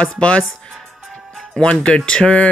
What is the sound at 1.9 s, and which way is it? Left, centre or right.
Speech, centre.